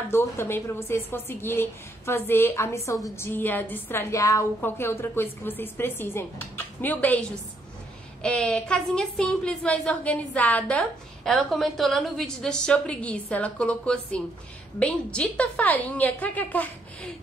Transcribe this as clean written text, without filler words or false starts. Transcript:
Também para vocês conseguirem fazer a missão do dia, destralhar ou qualquer outra coisa que vocês precisem. Mil beijos! Casinha simples, mas organizada. Ela comentou lá no vídeo da Show Preguiça, ela colocou assim: bendita farinha, kkk.